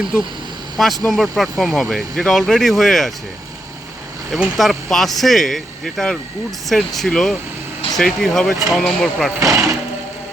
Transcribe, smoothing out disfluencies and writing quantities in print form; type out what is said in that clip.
কিন্তু 5 নম্বর প্ল্যাটফর্ম হবে, যেটা অলরেডি হয়ে আছে, এবং তার পাশে যেটা গুড সেট ছিল সেইটি হবে 6 নম্বর প্ল্যাটফর্ম।